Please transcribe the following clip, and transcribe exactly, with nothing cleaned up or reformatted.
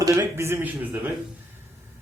Demek bizim işimiz demek.